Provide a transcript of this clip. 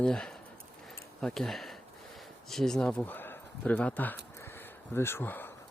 Nie, takie dzisiaj znowu prywata wyszło.